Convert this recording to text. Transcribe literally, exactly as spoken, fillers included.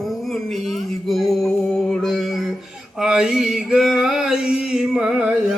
गोड, आई ग आई माया.